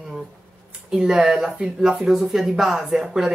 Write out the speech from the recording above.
La filosofia di base era quella.